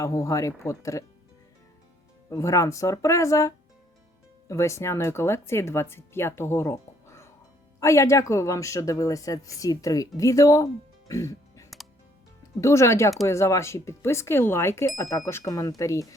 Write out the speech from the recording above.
Гаррі Поттер в Гранд Сорпреза весняної колекції 25-го року. А я дякую вам, що дивилися всі три відео. Дуже дякую за ваші підписки, лайки, а також коментарі.